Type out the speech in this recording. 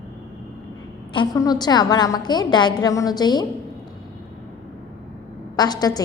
এখন হচ্ছে আবার আমাকে ডায়াগ্রাম অনুযায়ী পাঁচটা।